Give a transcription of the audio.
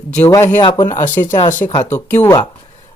जेव्हा हे आपण असेच्या असे खातो किंवा